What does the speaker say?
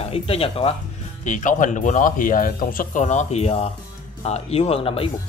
X đó nha các bác. Thì cấu hình của nó thì công suất của nó thì yếu hơn 5X một.